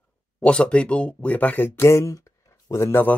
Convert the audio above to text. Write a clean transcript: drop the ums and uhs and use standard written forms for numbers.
What's up, people? We are back again with another